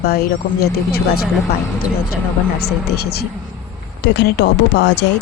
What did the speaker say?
বা এরকম জাতীয় কিছু গাছগুলো পাইনি, তো তার জন্য আবার নার্সারিতে এসেছি। তো এখানে টবও পাওয়া যায়।